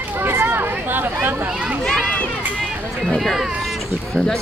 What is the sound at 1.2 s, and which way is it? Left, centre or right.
Speech, right.